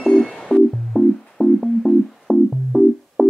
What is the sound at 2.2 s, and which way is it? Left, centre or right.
Music, centre.